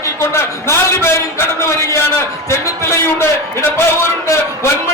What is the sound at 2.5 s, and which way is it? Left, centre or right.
Music, left.